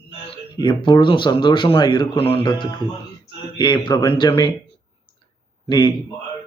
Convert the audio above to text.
எப்பொழுதும் சந்தோஷமாக இருக்கணுன்றதுக்கு ஏ பிரபஞ்சமே, நீ.